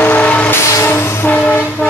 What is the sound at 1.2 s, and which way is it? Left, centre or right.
Train, left.